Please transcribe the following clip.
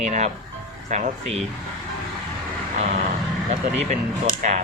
นี่นะครับ3/4แล้วตัวนี้เป็นตัวกาด